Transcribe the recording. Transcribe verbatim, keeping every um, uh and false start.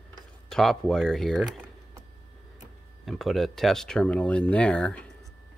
Top wire here and put a test terminal in there.